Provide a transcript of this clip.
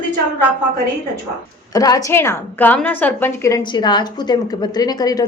ચાલુ રાખવા કરી રજૂઆત. રાછેણા ગામના સરપંચ કિરણસિંહ રાજપૂતે મુખ્યમંત્રીને કરી.